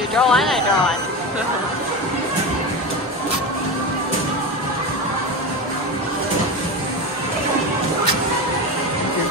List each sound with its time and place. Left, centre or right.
0.1 s speech: centre